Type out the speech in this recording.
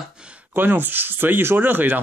观众随意说任何一张。